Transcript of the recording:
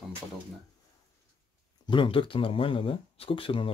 Тому подобное. Блин, так-то нормально, да? Сколько сегодня?